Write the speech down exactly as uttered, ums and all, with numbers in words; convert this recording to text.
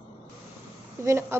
Even.